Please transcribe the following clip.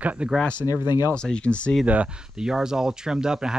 Cut the grass and everything else. As you can see, the yard's all trimmed up, and I